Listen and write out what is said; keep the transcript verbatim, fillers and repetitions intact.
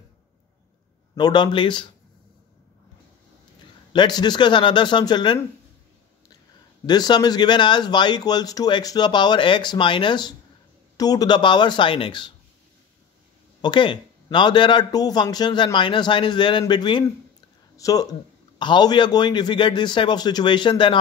Note down please. Let's discuss another sum, children. This sum is given as y equals to x to the power x minus two to the power sin x. Okay. Now there are two functions and minus sign is there in between. So how we are going, if we get this type of situation, then how